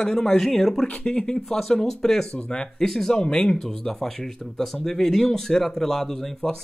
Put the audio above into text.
Ganhando mais dinheiro porque inflacionou os preços, né? Esses aumentos da faixa de tributação deveriam ser atrelados à inflação.